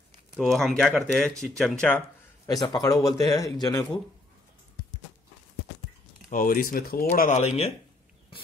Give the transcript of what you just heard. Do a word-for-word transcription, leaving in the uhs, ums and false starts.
तो हम क्या करते हैं, चमचा ऐसा पकड़ो बोलते हैं एक जने को, और इसमें थोड़ा डालेंगे।